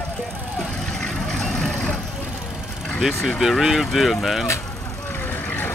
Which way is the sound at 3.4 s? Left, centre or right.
Centre.